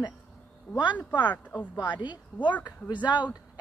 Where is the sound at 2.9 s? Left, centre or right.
Left.